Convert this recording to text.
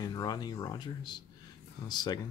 And Rodney Rogers. Second.